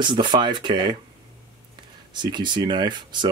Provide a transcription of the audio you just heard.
This is the 5K CQC knife. So